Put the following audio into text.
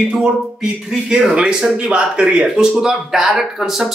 T2 और T3 के relation की बात करी है तो उसको तो आप डायरेक्ट कंसेप्ट।